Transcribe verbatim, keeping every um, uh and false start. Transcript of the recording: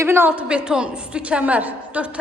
Evin altı beton, üstü kəmər, dörd.